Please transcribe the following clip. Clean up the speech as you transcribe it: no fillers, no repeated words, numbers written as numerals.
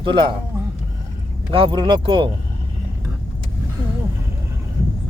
तुला घाबरू नको.